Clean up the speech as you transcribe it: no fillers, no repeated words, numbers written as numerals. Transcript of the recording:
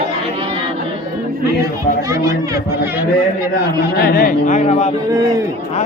మీరు పలకమంటే పలకలేని రామనామము.